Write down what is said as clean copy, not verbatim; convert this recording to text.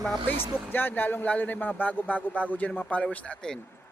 Mga Facebook dyan, lalong-lalo na yung mga bago-bago-bago dyan, mga followers natin.